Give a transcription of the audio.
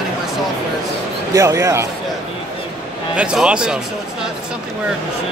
My software. Yeah, yeah. That's It's open, awesome. So it's not, it's something where